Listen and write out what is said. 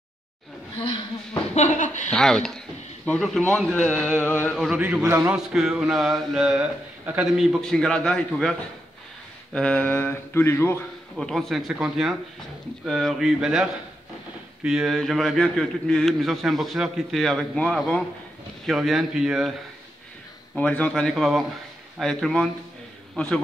عاود. Bonjour tout le monde. Aujourd'hui, je vous annonce que l'Académie Boxing Rada est ouverte tous les jours au 3551 rue Bel Air. Puis j'aimerais bien que tous mes anciens boxeurs qui étaient avec moi avant, qui reviennent, puis on va les entraîner comme avant. Allez tout le monde, on se voit.